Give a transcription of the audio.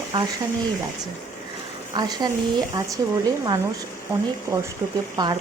আশা নিয়েই বাঁচে। আশা নিয়ে আছে বলে মানুষ অনেক কষ্টকে পার।